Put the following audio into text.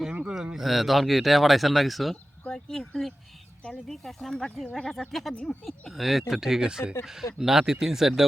হ্যাঁ, তখন কি এটা পাঠাইছেন না কিছু? কয় কি হলে তাহলে বিকাশ নাম্বার দিয়ে 1000 টাকা দিব। এই তো ঠিক আছে, নাতি তিন চারটা।